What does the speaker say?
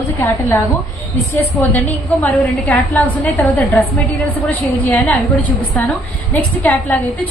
Catalogue miss చేసుకోవద్దండి. ఇంకో మరో రెండు క్యాటలాగ్స్ ఉన్నాయి. తర్వాత డ్రెస్ మెటీరియల్స్ కూడా షేర్ చేయాలి, అవి కూడా చూపిస్తాను. నెక్స్ట్ క్యాటలాగ్ అయితే.